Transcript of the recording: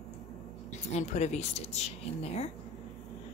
And put a V-stitch in there.